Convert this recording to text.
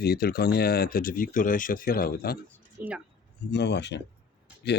Tylko nie te drzwi, które się otwierały, tak? Nie. No właśnie.